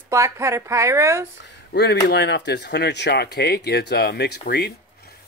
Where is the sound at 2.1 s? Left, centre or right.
Left.